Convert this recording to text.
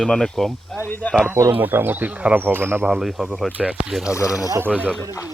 পরিমাণে কম, তারপরও মোটামুটি খারাপ হবে না, ভালোই হবে, হয়তো 1-1.5 হাজারের মতো হয়ে যাবে।